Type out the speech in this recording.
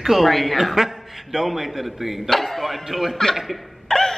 Cool. Right now. Don't make that a thing. Don't start doing that.